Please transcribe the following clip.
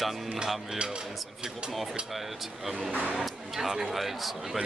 Dann haben wir uns in vier Gruppen aufgeteilt und haben halt überlegt,